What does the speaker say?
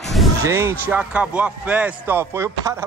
Gente, acabou a festa, ó. Foi o parabéns.